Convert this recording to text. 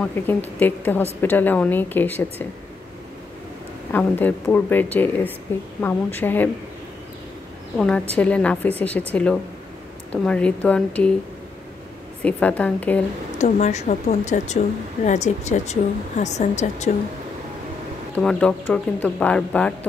আমাকে কিন্তু দেখতে হসপিটালে অনেকে এসেছে। আমাদের পূর্বের যে এসপি মামুন সাহেব, ওনার ছেলে নাফিস এসেছিল, তোমার ঋতু আন্টি, সিফাত আঙ্কেল, তোমার স্বপন চাচু, রাজীব চাচু, হাসান চাচু, তোমার ডক্টর কিন্তু বারবার।